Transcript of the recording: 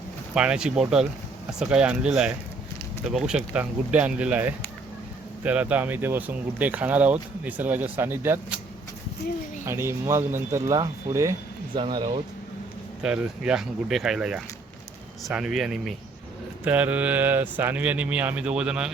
पाण्याची बॉटल असं काही आणलेलं आहे. तर बघू शकता, गुड्डे आणलेलं आहे. तर आता आम्ही इथे बसून गुड्डे खाणार आहोत निसर्गाच्या सानिध्यात आणि मग नंतरला पुढे जाणार आहोत. तर या, गुड्डे खायला या, सानवी आणि मी. तर सानवी आणि मी आम्ही दोघंजणं.